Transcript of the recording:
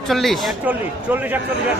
40। 41, 40, 41।